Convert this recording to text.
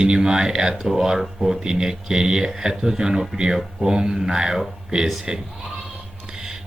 সিনেমায় এত অল্প দিনে কেরিয়ার এত জনপ্রিয় কম নায়ক পেয়েছে।